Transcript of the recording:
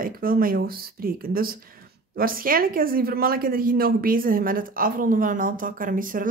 Ik wil met jou spreken. Dus waarschijnlijk is die mannelijke energie nog bezig met het afronden van een aantal karmische.